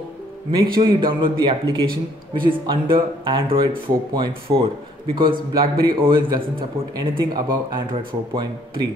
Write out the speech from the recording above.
Make sure you download the application which is under Android 4.4 because BlackBerry OS doesn't support anything above Android 4.3.